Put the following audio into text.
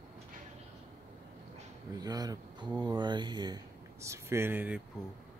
We got a pool right here. It's infinity pool.